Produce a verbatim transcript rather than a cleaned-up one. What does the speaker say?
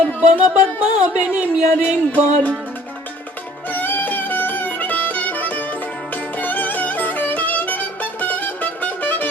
Bana bakma, benim yarim var.